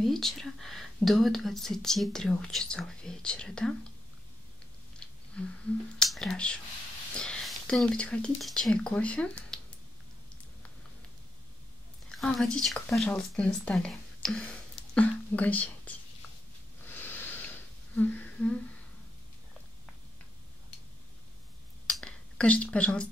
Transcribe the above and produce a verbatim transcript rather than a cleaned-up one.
Вечера до двадцати трёх часов вечера, да? Угу. Хорошо. Что-нибудь хотите? Чай, кофе? А, водичка, пожалуйста, на столе. Угощайтесь. Угу. Скажите, пожалуйста,